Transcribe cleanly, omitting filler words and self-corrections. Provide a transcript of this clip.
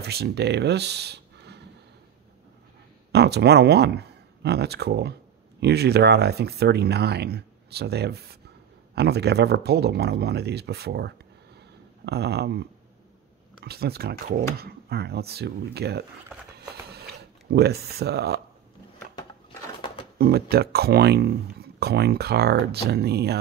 Jefferson Davis. Oh, it's a 101. Oh, that's cool. Usually they're out, I think, 39. So they have, I don't think I've ever pulled a 101 of these before. So that's kind of cool. All right, let's see what we get with the coin cards and the